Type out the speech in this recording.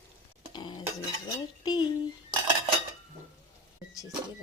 As usual tea వచ్చేసి.